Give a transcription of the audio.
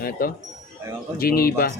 Ano to? Geneva.